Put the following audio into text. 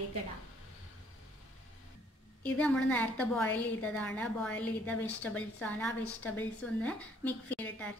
ഇടാം. ഇത് നമ്മൾ നേരത്തെ ബോയിൽ ചെയ്തതാണ്. ബോയിൽ ചെയ്ത വെജിറ്റബിൾസ് ആണ്. ആ വെജിറ്റബിൾസ് ഒന്ന് മിക്സിയിലിട്ട്.